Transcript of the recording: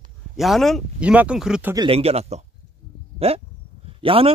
야는 이만큼 그루터기를 남겨놨어. 예? 야는.